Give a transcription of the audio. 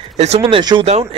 El Summoner Showdown.